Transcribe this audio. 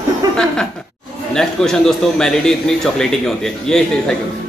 Next question दोस्तों, melody इतनी चॉकलेटी क्यों होती है? ये इतनी क्यों?